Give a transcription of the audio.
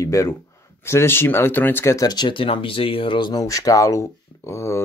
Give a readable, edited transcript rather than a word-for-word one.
Výběru. Především elektronické terče, ty nabízejí hroznou škálu.